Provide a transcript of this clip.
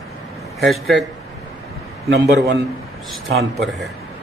#1 स्थान पर है।